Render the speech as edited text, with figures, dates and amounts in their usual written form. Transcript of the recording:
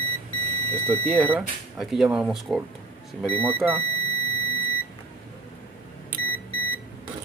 Esto es tierra. Aquí ya no vemos corto. Si medimos acá,